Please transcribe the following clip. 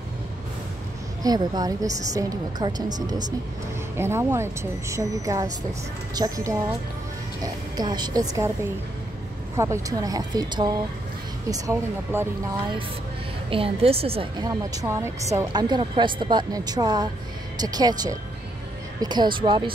Hey everybody, this is Sandy with Cartoons and Disney, and I wanted to show you guys this Chucky doll. Gosh, it's got to be probably 2.5 feet tall. He's holding a bloody knife, and this is an animatronic, so I'm going to press the button and try to catch it because Robbie's